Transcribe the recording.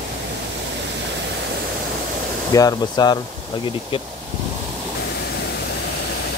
Biar besar lagi dikit.